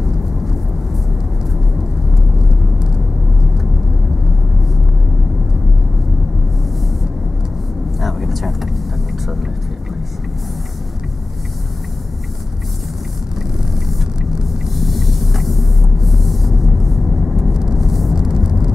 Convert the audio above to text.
Now we're going to turn left and to the left here, please.